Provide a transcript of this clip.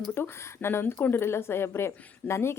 ಅಂದ್ಬಿಟ್ಟು ನಾನು ಅಂದ್ಕೊಂಡಿರಲಿಲ್ಲ ಸಾಹೇಬ್ರೆ. ನನಗೆ.